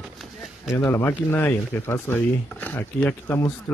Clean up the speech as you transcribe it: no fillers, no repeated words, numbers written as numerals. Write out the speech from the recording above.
Ahí anda la máquina y el jefazo ahí. Aquí ya quitamos este.